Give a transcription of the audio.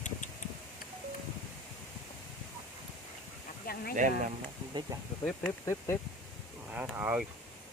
Để em tiếp cho. Tiếp. Rồi.